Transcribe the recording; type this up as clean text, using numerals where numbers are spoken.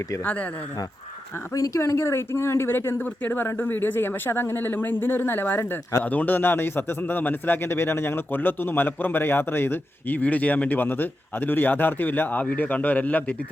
കിട്ടിയത്. അതെ അതെ അതെ. അപ്പോൾ എനിക്ക് വേണമെങ്കിൽ റേറ്റിംഗിന് വേണ്ടി ഇവരായിട്ട് എന്ത് വൃത്തിയോട് പറഞ്ഞിട്ടും വീഡിയോ ചെയ്യാം. പക്ഷെ അതങ്ങനെയല്ലല്ലോ, നമ്മൾ എന്തിനൊരു നിലവാരമുണ്ട്. അതുകൊണ്ട് തന്നെയാണ് ഈ സത്യസന്ധത മനസ്സിലാക്കേണ്ട പേരാണ് ഞങ്ങൾ കൊല്ലത്തുനിന്ന് മലപ്പുറം വരെ യാത്ര ചെയ്ത് ഈ വീഡിയോ ചെയ്യാൻ വേണ്ടി വന്നത്. അതിലൊരു യാഥാർത്ഥ്യമില്ല. ആ വീഡിയോ കണ്ടവരെല്ലാം.